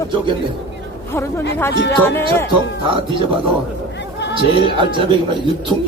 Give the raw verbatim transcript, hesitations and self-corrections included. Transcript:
좋겠네. 바로 손이 다시 왜 안 이 통 해? 저통 다 뒤져봐도 제일 알짜배기는 유통.